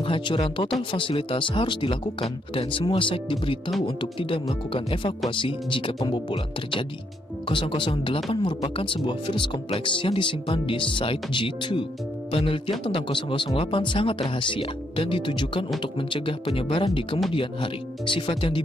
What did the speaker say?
Penghancuran total fasilitas harus dilakukan dan semua site diberitahu untuk tidak melakukan evakuasi jika pembobolan terjadi. 008 merupakan sebuah virus kompleks yang disimpan di Site G2. Penelitian tentang 008 sangat rahasia dan ditujukan untuk mencegah penyebaran di kemudian hari. Sifat yang